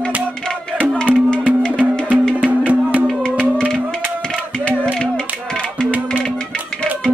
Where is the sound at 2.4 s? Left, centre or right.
Right.